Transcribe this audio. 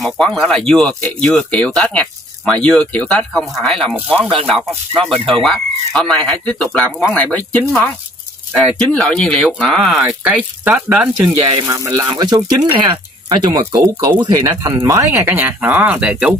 Một món nữa là dưa kiệu Tết nha. Mà dưa kiệu Tết không phải là một món đơn độc, nó bình thường quá. Hôm nay hãy tiếp tục làm cái món này với 9 món, 9 loại nguyên liệu. Đó, cái Tết đến xuân về mà mình làm cái số 9 này ha. Nói chung là cũ cũ thì nó thành mới nha cả nhà. Đó, để cũ.